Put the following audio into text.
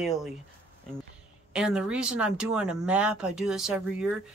And the reason I'm doing a map, I do this every year,